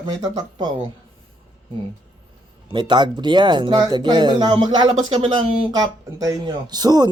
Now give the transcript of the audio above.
May tatak pa oh. May tag yan. May tag yan. Tribal na ako. Maglalabas kami ng cup. Antayin nyo. Soon.